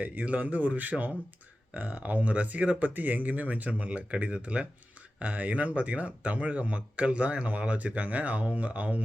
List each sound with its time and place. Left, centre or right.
0.0 s speech: right